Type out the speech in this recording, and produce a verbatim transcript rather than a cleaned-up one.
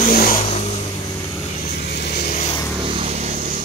(no speech)